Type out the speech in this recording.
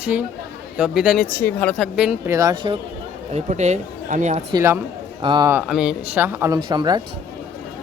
তো বিদায় নিচ্ছি, ভালো থাকবেন প্রিয় দর্শক। রিপোর্টে আমি আছিলাম, আমি শাহ আলম সম্রাট।